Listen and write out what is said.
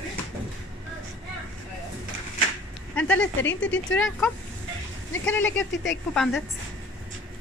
Vänta lite, det är inte din tur än. Kom. Nu kan du lägga upp ditt ägg på bandet.